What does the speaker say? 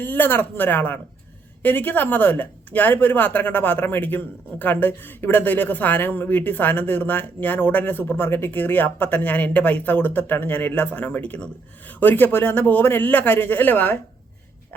എല്ലാം നടത്തുന്ന ഒരാളാണ്. എനിക്ക് സമ്മതമല്ല. ഞാനിപ്പോൾ ഒരു പാത്രം കണ്ട പാത്രം മേടിക്കും, കണ്ട് ഇവിടെ എന്തെങ്കിലുമൊക്കെ സാധനം വീട്ടിൽ സാധനം തീർന്നാൽ ഞാൻ ഉടനെ സൂപ്പർ മാർക്കറ്റിൽ കയറി അപ്പം തന്നെ ഞാൻ എന്റെ പൈസ കൊടുത്തിട്ടാണ് ഞാൻ എല്ലാ സാധനവും മേടിക്കുന്നത്. ഒരിക്കൽ പോലും അന്ന് ബോബൻ എല്ലാ കാര്യവും അല്ലേ വാവേ?